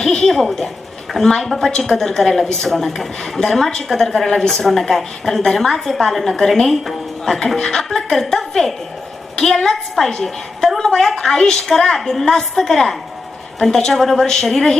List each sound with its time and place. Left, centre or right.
0.0 s a woman's voice: centre
7.3 s a woman's voice: centre